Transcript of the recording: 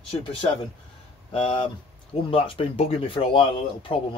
Super7. One that's been bugging me for a while, a little problem.